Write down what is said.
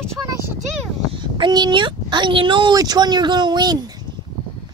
Which one I should do. And you know which one you're gonna win.